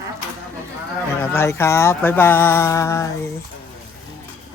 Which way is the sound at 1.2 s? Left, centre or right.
Centre.